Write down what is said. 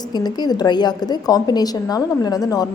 ஸ்கின்னுக்கு இது ட்ரை ஆக்குது. காம்பினேஷன்னாலும் நம்மளை வந்து நார்மல்.